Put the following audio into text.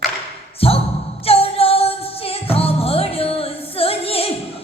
속절없이 가버렸으니.